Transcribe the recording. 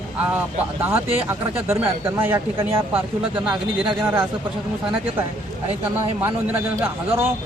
10 ते 11च्या दरम्यान त्यांना या ठिकाणी या पार्थिवला त्यांना अग्नी देण्यात येणार आहे असं प्रशासनाकडून सांगण्यात येत आहे. आणि त्यांना हे मानवंदना देण्यासाठी हजारो.